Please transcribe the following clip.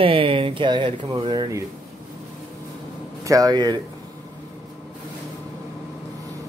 And Callie had to come over there and eat it. Callie ate it.